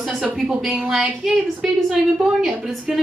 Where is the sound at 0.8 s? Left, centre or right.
Centre.